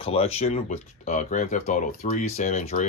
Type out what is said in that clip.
Collection with Grand Theft Auto 3, San Andreas.